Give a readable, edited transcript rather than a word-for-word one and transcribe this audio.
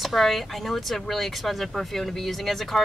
Spray. I know it's a really expensive perfume to be using as a car